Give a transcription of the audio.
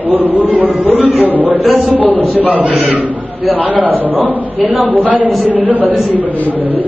ஒரு ஒரு பொருள் போதும், ஒரு ட்ரெஸ் போதும் ஷிஃபா கொடுக்கிறது. இதை நாங்களா சொல்றோம். எல்லாம் புகாரி முஸ்லிமில் பதிவு செய்யப்பட்டிருக்கிறது.